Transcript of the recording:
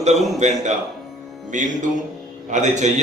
வருந்தவும் வேண்டாம். மீண்டும் அதை செய்ய.